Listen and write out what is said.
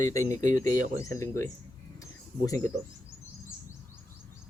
UTI, ni UTI ako isang linggo eh. Ubusin ko to.